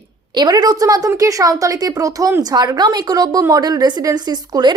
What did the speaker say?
এবারের উচ্চ মাধ্যমিকে সাঁওতালিতে প্রথম ঝাড়গ্রাম একলব্য মডেল রেসিডেন্সি স্কুলের।